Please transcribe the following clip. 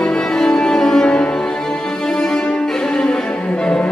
(no speech)